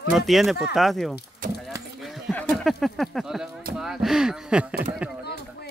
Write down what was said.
No tiene potasio. Cállate que solo es un vaca que estamos haciendo ahorita.